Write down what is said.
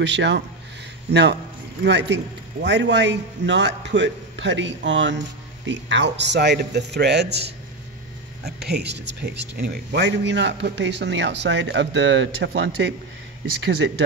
Squish out. Now, you might think, why do I not put putty on the outside of the threads? I paste, it's paste. Anyway, why do we not put paste on the outside of the Teflon tape? It's because it